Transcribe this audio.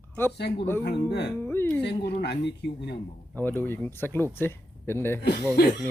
생굴을 파는데 생굴은 안 익히고 그냥 먹어. เอามาดูอีกสักลูกสิเป็นไงมะม่วงลูกนี้